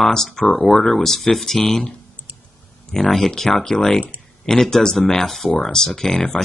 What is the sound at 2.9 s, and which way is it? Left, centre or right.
Speech, centre.